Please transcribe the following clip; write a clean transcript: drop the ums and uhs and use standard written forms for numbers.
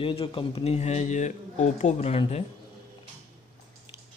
ये जो कंपनी है ये ओप्पो ब्रांड है।